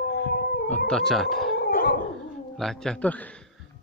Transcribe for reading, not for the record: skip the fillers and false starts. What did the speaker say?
A tacsát. Látjátok?